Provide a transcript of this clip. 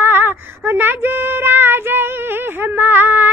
ओ नजरा जई है।